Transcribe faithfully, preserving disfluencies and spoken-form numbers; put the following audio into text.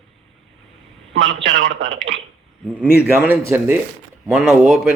మనకు చెడగొడతారు. మీరు గమనించండి, మొన్న ఓపెన్.